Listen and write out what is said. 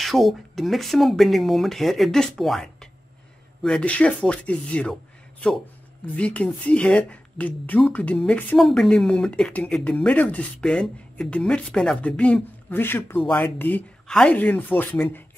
Show the maximum bending moment here at this point where the shear force is 0. So we can see here that due to the maximum bending moment acting at the mid of the span, at the mid span of the beam, we should provide the high reinforcement.